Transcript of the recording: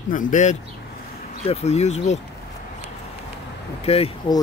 Nothing bad. Definitely usable. Okay, all